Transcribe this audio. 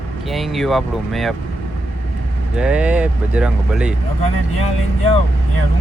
ક્યાં ગયું આપણું મેપ? જય બજરંગ બલી. રઘાને જ્યાં લઈને જાઓ ત્યાં.